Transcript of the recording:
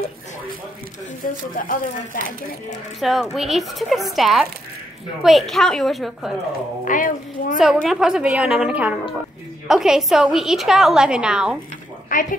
And those are the other ones that I didn't pick. So we each took a stack. Wait, count yours real quick. I have one. So we're going to pause the video and I'm going to count them real quick. Okay, so we each got 11 now. I picked.